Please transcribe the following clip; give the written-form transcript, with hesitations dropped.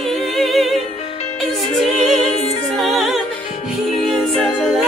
He is risen. He is alive.